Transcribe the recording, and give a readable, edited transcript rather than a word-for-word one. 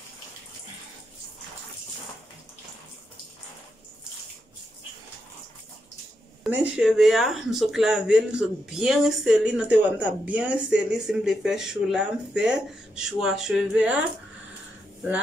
Men cheve a, m sot lave l, m sot byen rense li, nou te wè m t ap byen rense li, si m vle fè chou la, m fè chou a cheve a. La.